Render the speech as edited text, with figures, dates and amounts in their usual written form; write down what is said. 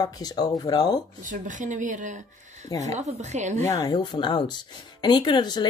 Vakjes overal. Dus we beginnen weer vanaf het begin. Ja, heel van ouds. En hier kunnen dus alleen